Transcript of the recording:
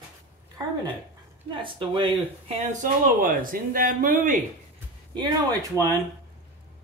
Carbonite. That's the way Han Solo was in that movie. You know which one.